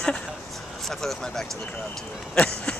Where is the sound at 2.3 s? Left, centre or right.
Centre.